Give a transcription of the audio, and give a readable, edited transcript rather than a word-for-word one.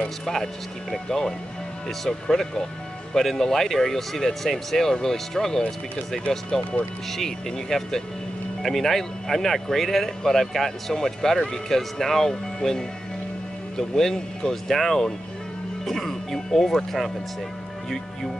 Spot, just keeping it going is so critical. But in the light air, you'll see that same sailor really struggling. It's because they just don't work the sheet. And you have to, I mean, I'm not great at it, but I've gotten so much better because now when the wind goes down, you overcompensate. You